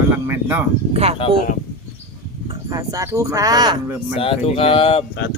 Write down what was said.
ำลังแม่นเนาะ ค่ะปู่ ค่ะ สาธุค่ะ มันกำลังเริ่มแม่น สาธุครับ สาธ